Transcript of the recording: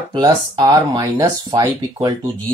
Plus r minus 5 equal to 0।